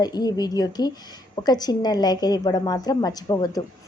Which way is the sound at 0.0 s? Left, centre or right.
Centre.